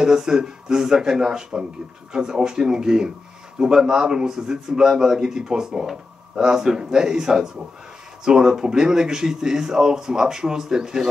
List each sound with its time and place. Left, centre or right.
0.0 s a man's voice: centre